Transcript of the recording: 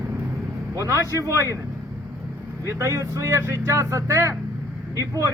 Бо наші воїни віддають своє життя за те і борються.